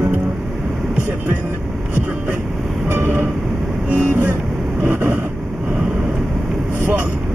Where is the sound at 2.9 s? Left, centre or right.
Right.